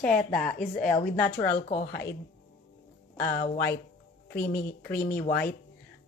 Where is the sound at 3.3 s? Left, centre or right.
Left.